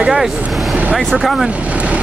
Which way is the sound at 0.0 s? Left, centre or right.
Centre.